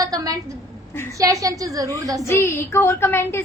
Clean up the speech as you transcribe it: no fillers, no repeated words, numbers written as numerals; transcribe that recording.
کمنٹ سیشن چ ضرور دسو۔ جی، اک ہور کمنٹ۔